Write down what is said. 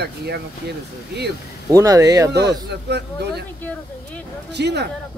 Que ya no quiere seguir. Una de ellas dos. No, yo sí quiero seguir. Yo soy China.